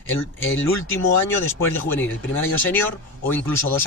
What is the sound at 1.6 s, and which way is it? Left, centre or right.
Speech, centre.